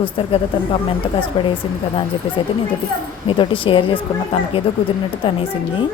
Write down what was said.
చూస్తారు కదా, తను పాపం ఎంత కష్టపడేసింది కదా అని చెప్పేసి అయితే మీతోటి షేర్ చేసుకున్న. తనకేదో కుదిరినట్టు తనేసింది.